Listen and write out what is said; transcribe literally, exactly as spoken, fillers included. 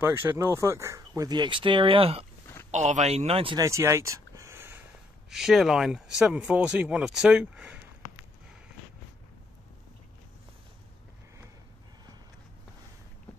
Boatshed Norfolk with the exterior of a nineteen eighty-eight Sheerline seven forty, one of two.